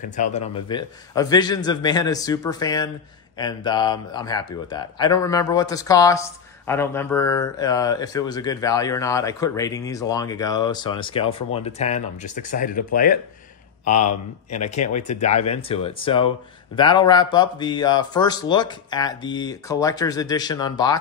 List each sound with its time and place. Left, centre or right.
0.0 s speech: centre
13.8 s speech: left
14.5 s speech: centre